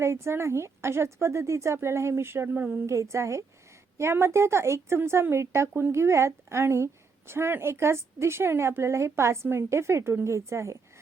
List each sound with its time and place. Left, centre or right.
0.0 s a woman's voice: right
2.8 s a woman's voice: right